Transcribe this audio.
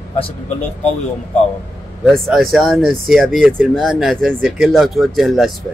خشب البلوط قوي ومقاوم. بس عشان انسيابية الماء انها تنزل كلها وتوجه للأسفل.